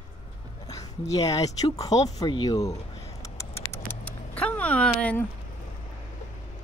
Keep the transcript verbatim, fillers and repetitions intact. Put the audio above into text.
Yeah, it's too cold for you. Come on.